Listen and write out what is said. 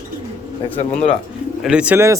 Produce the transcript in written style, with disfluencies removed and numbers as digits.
দেখছেন বন্ধুরা, এটি ছেলে।